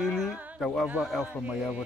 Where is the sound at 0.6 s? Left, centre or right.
Centre.